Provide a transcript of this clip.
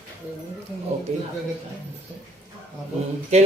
Okay. Kailan